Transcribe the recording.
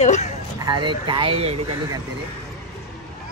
अरे काय येडे चालू करते रे.